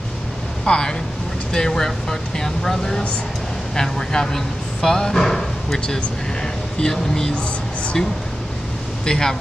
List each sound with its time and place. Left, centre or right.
0.7 s speech: centre
9.0 s speech: centre